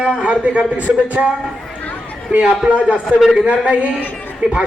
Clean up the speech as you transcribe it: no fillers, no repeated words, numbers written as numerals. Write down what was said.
हार्दिक हार्दिक शुभेच्छा. मी आपला जास्त वेळ घेणार नाही. मी.